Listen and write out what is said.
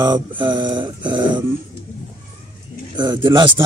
The last